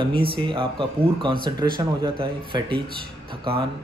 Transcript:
कमी से आपका पूर कंसंट्रेशन हो जाता है, फटीग, थकान।